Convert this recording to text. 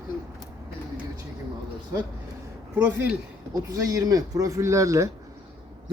Bir video çekimi alırsak. Profil 30'a 20 profillerle.